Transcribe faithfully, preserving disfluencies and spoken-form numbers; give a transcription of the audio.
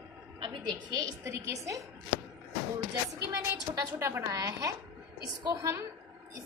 अभी देखिए इस तरीके से, और जैसे कि मैंने छोटा छोटा बनाया है, इसको हम इस।